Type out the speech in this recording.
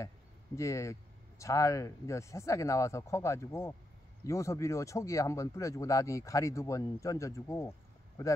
이제 잘 이제 새싹이 나와서 커가지고 요소비료 초기에 한번 뿌려주고 나중에 가리 두 번 던져주고.